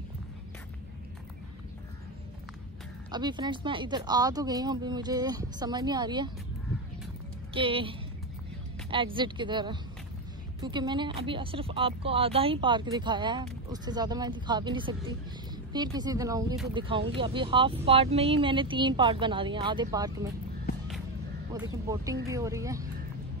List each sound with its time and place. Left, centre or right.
3.1 s speech: centre
7.5 s speech: centre
8.9 s speech: centre
21.8 s speech: centre